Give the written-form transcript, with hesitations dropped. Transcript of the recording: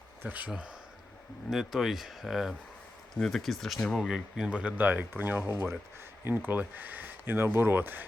Так що не такий страшний вовк, як він виглядає, як про нього говорять. Інколи і наоборот.